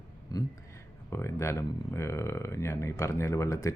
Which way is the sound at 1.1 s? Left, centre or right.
Left.